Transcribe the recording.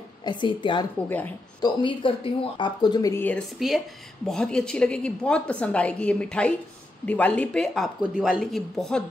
ऐसे ही तैयार हो गया है। तो उम्मीद करती हूँ आपको जो मेरी ये रेसिपी है बहुत ही अच्छी लगेगी, बहुत पसंद आएगी ये मिठाई। दिवाली पे आपको दिवाली की बहुत।